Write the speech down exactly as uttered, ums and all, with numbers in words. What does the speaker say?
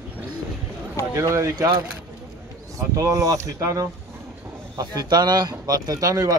La quiero dedicar a todos los accitanos, accitanas, bastetanos y.